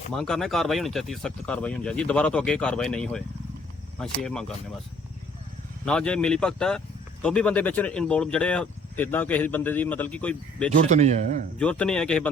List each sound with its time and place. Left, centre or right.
0.1 s speech: centre
5.8 s speech: centre
10.8 s speech: right
11.6 s speech: centre